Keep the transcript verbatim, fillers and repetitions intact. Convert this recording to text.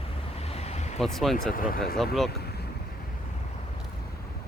Pod słońce trochę za blok.